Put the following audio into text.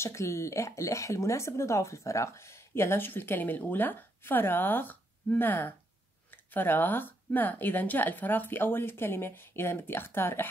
شكل الإح المناسب ونضعه في الفراغ. يلا نشوف الكلمة الأولى، فراغ ما. فراغ ما، إذا جاء الفراغ في أول الكلمة، إذا بدي أختار.